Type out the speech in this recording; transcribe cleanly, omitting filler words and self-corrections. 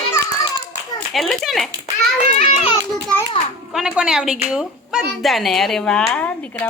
હેલું છે ને? કોને કોને આવડી ગયું? બધાને. અરે વાહ દીકરા.